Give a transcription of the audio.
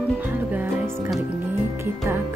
Halo guys, kali ini kita